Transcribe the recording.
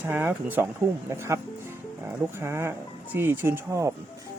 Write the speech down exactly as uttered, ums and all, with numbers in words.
ช้าถึงสองทุ่มนะครับ ลูกค้าที่ชื่นชอบ